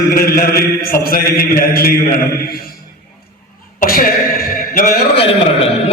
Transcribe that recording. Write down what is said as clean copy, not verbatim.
നിങ്ങളെല്ലാവരെയും സംസാരിക്കുകയും ഹാൻഡിൽ ചെയ്യുകയും വേണം. പക്ഷേ ഞാൻ വേറൊരു കാര്യം പറയട്ടെ.